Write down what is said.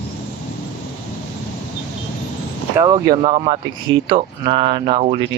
Tawag yan mga kamatik, hito na nahuli.